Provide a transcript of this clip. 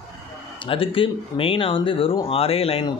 அதுக்கு மெயினாக வந்து வெறும் ஆறே லைன்.